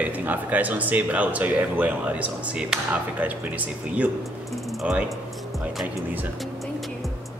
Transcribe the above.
You think Africa is unsafe, but I will tell you everywhere on earth is unsafe, and Africa is pretty safe for you. All right? All right, thank you, Lisa. Thank you.